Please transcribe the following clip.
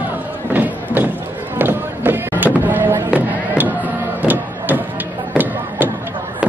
Melewati.